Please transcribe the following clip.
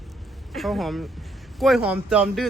ข้าวหอม กล้วยหอมจอมดื้อ